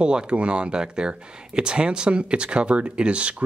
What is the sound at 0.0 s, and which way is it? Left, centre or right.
Speech, right.